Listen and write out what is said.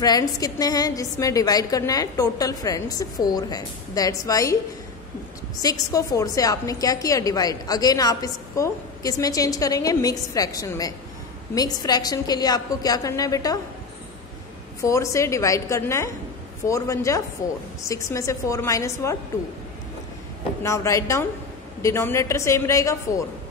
Friends कितने हैं जिसमें डिवाइड करना है? टोटल फ्रेंड्स 4 है। That's why 6 को 4 से आपने क्या किया? डिवाइड। अगेन आप इसको किस में चेंज करेंगे? मिक्स फ्रैक्शन में। मिक्स फ्रैक्शन के लिए आपको क्या करना है बेटा? 4 से डिवाइड करना है। 4 1 जा 4, 6 में से 4 माइनस हुआ 2। Now write down, denominator same रहेगा 4।